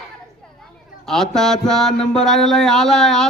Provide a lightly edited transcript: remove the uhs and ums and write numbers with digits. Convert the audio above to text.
आताचा नंबर आलेला आहे, आलाय.